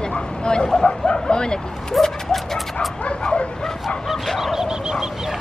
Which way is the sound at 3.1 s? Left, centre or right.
Left.